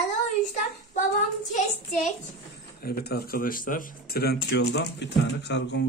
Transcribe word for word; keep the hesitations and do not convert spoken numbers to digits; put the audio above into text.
O yüzden babam kesecek. Evet arkadaşlar, Trendyol'dan bir tane kargomuz.